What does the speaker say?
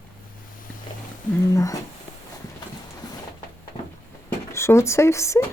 Да. Що це і все?